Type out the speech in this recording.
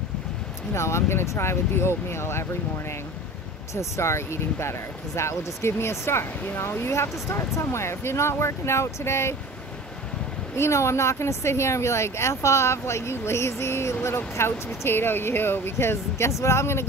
You know, I'm going to try with the oatmeal every morning to start eating better, because that will just give me a start. You know, you have to start somewhere. If you're not working out today, you know, I'm not going to sit here and be like, F off, like you lazy little couch potato you, because guess what I'm going to